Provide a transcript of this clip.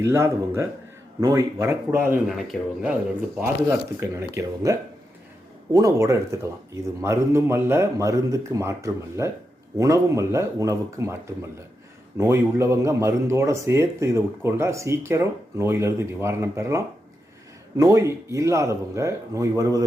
இல்லாதவங்க, நோய் வரக்கூடாதுன்னு நினைக்கிறவங்க, அதிலிருந்து பாதுகாத்துக்க நினைக்கிறவங்க உணவோடு எடுத்துக்கலாம். இது மருந்தும் அல்ல, மருந்துக்கு மாற்றும் அல்ல, உணவும் அல்ல, உணவுக்கு மாற்றும் அல்ல. நோய் உள்ளவங்க மருந்தோடு சேர்த்து இதை உட்கொண்டால் சீக்கிரம் நோயிலிருந்து நிவாரணம் பெறலாம். நோய் இல்லாதவங்க நோய் வருவதற்கு